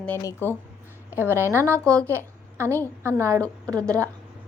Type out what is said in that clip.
నీకు? ఎవరైనా నాకు ఓకే అని అన్నాడు రుద్ర.